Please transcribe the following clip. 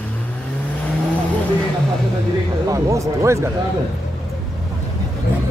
Apagou os dois, galera.